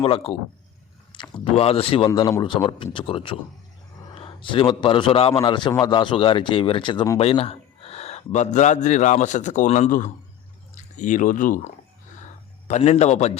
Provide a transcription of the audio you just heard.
ములకు ద్వాదశి వందనములు సమర్పించుకొనుచు శ్రీమత్ పరశురామ నరసింహదాసు గారిచే విరచితంపైన భద్రాద్రి రామశతకమునందు ఈరోజు 12వ పద్యం.